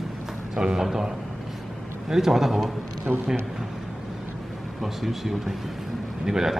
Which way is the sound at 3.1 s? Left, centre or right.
Right.